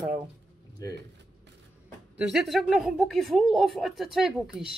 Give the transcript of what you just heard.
Nee. Dus dit is ook nog een boekje vol of twee boekjes?